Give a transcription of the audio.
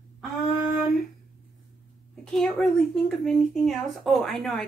I can't really think of anything else. Oh, I know, I